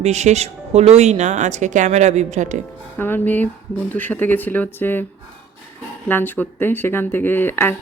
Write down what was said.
বিশেষ হলোই না আজকে ক্যামেরা বিভ্রাটে। আমার মেয়ে বন্ধুর সাথে গেছিলো হচ্ছে লাঞ্চ করতে, সেখান থেকে।